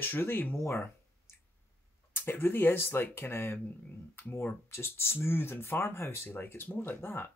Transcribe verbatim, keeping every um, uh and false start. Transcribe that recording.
It's really more, it really is like kind of more just smooth and farmhousey, like it's more like that.